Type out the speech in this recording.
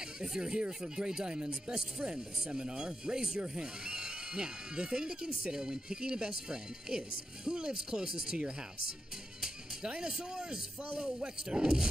If you're here for Gray Diamond's best friend seminar, raise your hand. Now, the thing to consider when picking a best friend is who lives closest to your house. Dinosaurs, follow Wexter.